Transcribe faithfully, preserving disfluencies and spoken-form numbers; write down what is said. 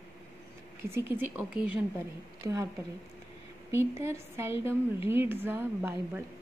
किसी किसी ओकेजन पर ही, त्यौहार पर ही। Peter seldom reads the Bible.